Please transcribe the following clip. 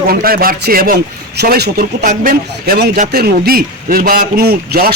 ঘন্টায় বাড়ছে এবং সবাই সতর্ক থাকবেন এবং যাতে নদী বা কোনো জলাশয়।